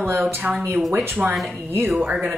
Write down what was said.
Below telling me which one you are gonna